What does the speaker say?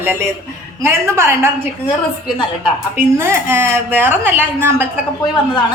അല്ലേ, അങ്ങനെയൊന്നും പറയണ്ട, ചിക്കൻ കറി റെസിപ്പി ഒന്നല്ല കേട്ടോ. അപ്പം ഇന്ന് വേറെ ഒന്നല്ല, ഇന്ന് അമ്പലത്തിലൊക്കെ പോയി വന്നതാണ്.